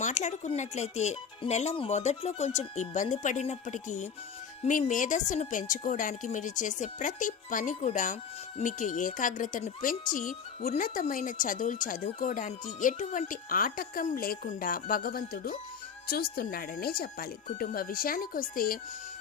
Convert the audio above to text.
మాట్లాడుకున్నట్లయితే నెల మొదట్లో కొంచెం ఇబ్బంది పడినప్పటికీ మీ మేధస్సును పెంచుకోవడానికి మీరు చేసే ప్రతి పని కూడా మీకు ఏకాగ్రతను పెంచి ఉన్నతమైన చదువులు చదువుకోవడానికి ఎటువంటి ఆటంకం లేకుండా భగవంతుడు చూస్తున్నాడనే చెప్పాలి. కుటుంబ విషయానికి వస్తే